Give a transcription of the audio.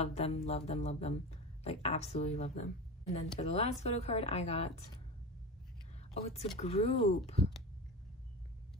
Love them, love them, love them. Like absolutely love them. And then for the last photo card I got, oh, it's a group.